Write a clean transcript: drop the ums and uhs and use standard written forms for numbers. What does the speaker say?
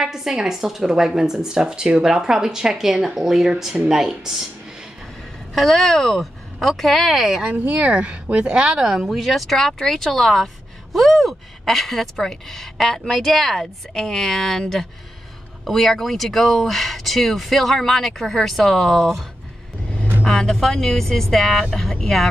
Practicing, and I still have to go to Wegmans and stuff too, but I'll probably check in later tonight. Hello. Okay, I'm here with Adam. We just dropped Rachel off. Woo! That's bright. At my dad's, and we are going to go to Philharmonic rehearsal. The fun news is that, yeah,